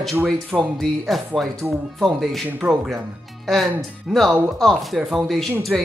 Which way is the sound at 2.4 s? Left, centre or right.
Right.